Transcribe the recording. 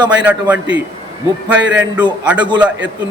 అద్భుతమైనటువంటి 32 అడుగుల ఎత్తు.